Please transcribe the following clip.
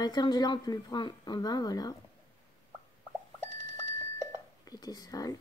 Avec Angela, on peut lui prendre un bain, voilà. Qui était sale.